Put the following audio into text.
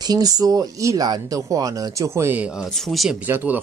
听说一蓝的话呢，就会出现比较多的。